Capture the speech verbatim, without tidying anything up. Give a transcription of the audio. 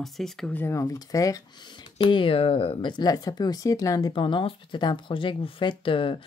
Ce que vous avez envie de faire. Et euh, là, ça peut aussi être l'indépendance, peut-être un projet que vous faites euh,